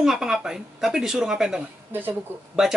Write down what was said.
Ngapa-ngapain, tapi disuruh ngapain tau nggak? Baca buku. Baca.